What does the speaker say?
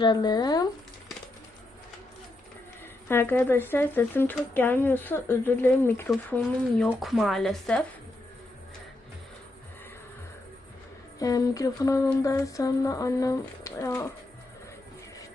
Arkadaşlar, sesim çok gelmiyorsa özür dilerim, mikrofonum yok maalesef. Yani mikrofon alın dersem de annem ya.